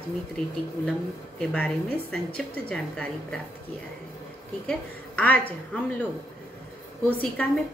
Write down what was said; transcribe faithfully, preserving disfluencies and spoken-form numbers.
Reticulum के बारे में संक्षिप्त जानकारी प्राप्त किया है। ठीक है, आज हम लोग कोशिका में।